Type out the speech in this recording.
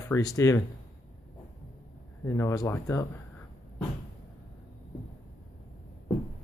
Free Steven. Didn't know I was locked up.